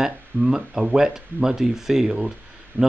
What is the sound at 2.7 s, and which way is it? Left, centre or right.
Speech, right.